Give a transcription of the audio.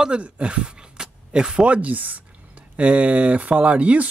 Efodes falar isso?